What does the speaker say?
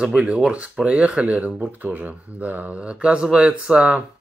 Забыли, Орск проехали, Оренбург тоже. Да. Оказывается,